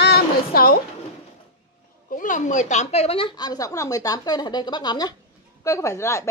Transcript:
A16 cũng là 18 cây các bác nhá. A16 cũng là 18 cây này, đây các bác ngắm nhá. Cây có phải lại.